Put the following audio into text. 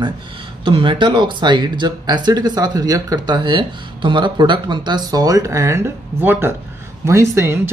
है। तो metal oxide जब एसिड के साथ रिएक्ट करता है तो हमारा प्रोडक्ट बनता है salt and water. वहीं सेम।